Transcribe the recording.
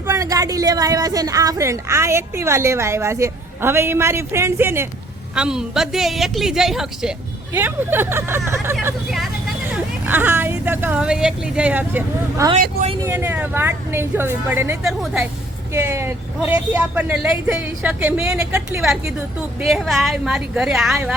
પણ ગાડી લેવા આવ્યા છે ને આ ફ્રેન્ડ આ એક્ટિવા લેવા આવ્યા છે. હવે એ મારી ફ્રેન્ડ છે ને, આમ બધે એકલી જઈ શકશે. કેમ? હા, એ તો કહું, હવે એકલી જઈ શકશે. હવે કોઈની એને વાટ નહીં જોવી પડે. નહીતર શું થાય કે ઘરેથી આપણને લઈ જઈ શકે. મેં એને કેટલી વાર કીધું, તું બેહવા આવ, મારી ઘરે આવ.